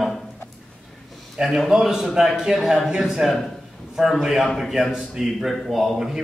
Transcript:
And you'll notice that that kid had his head firmly up against the brick wall when he